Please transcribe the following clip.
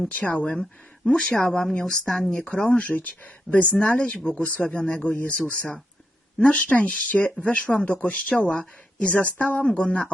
Ciałem musiałam nieustannie krążyć, by znaleźć błogosławionego Jezusa. Na szczęście weszłam do kościoła i zastałam go na